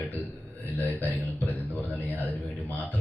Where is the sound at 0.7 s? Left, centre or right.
Left.